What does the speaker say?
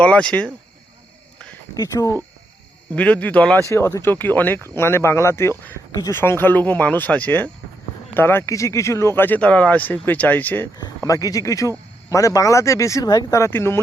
দল আছে, কিছু বিরোধী দল আছে, অথচ কি অনেক মানে বাংলাতে কিছু সংখ্যালঘু মানুষ আছে, তারা কিছু কিছু লোক আছে তারা রাজ সাহেবকে চাইছে, বা কিছু কিছু মানে বাংলাতে বেশিরভাগ তারা তৃণমূল।